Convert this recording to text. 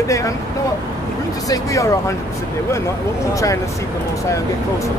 There, and you know what? We to say we are 100% there. We're not. We're all trying to seek the Most High and get closer.